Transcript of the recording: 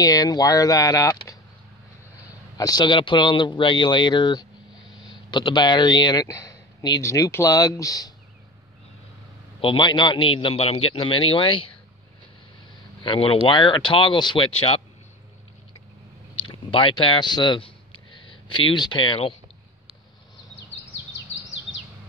In, wire that up. I still got to put on the regulator, put the battery in it. Needs new plugs. Well, might not need them, but I'm getting them anyway. I'm going to wire a toggle switch up, bypass the fuse panel.